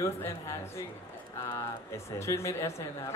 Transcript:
Youth Enhancing Essence Treatment Essence นะครับ